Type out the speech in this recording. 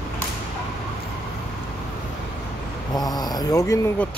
와, 여기 있는 거.